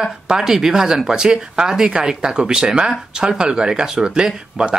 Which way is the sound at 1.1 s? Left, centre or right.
Centre.